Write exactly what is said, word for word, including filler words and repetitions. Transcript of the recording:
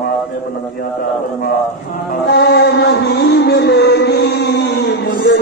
में बुलंदियाँ अता फरमा। वही मिलेगी मुझे।